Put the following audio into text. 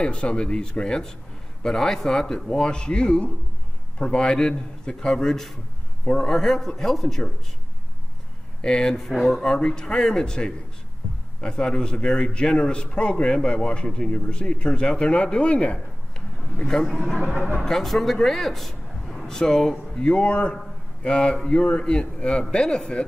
Of some of these grants, but I thought that WashU provided the coverage for our health insurance and for our retirement savings. I thought it was a very generous program by Washington University. It turns out they're not doing that. It comes from the grants. So your benefit.